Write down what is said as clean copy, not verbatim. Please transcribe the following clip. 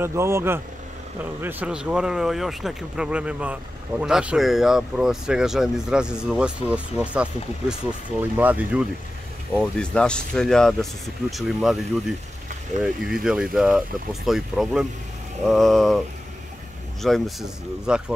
Pored ovoga, vi ste razgovarali o još nekim problemima u naselju. Tako je, ja prvo svega želim da izrazim zadovoljstvo da su na sastanku prisustvovali mladi ljudi ovde iz naselja, da su se uključili mladi ljudi i videli da postoji problem. Želim da se zahvalim.